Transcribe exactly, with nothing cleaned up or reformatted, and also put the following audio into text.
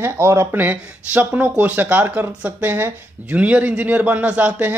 हैं और अपने सपनों को साकार कर सकते हैं। जूनियर इंजीनियर बनना चाहते हैं।